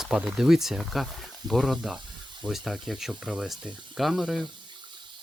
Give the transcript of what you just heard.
Спада. Дивіться, яка борода. Ось так, якщо провести камерою.